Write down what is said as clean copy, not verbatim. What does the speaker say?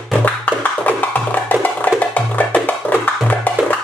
(no speech)